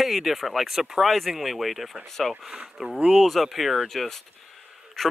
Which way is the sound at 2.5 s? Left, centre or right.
Centre.